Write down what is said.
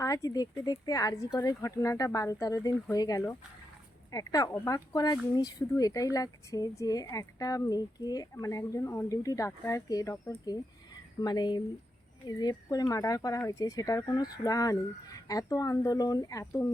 আজ দেখতে দেখতে আরজিকরের ঘটনাটা 12-13 দিন হয়ে গেল। একটা অবাক করা জিনিস শুধু এটাই লাগছে যে একটা মেয়েকে, মানে একজন অন ডিউটি ডক্টরকে মানে রেপ করে মার্ডার করা হয়েছে, সেটার কোনো সুরাহা নেই। এত আন্দোলন, এত।